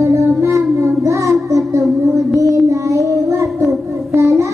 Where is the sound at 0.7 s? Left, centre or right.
Right.